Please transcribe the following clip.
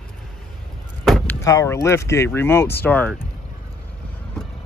Power lift gate, remote start.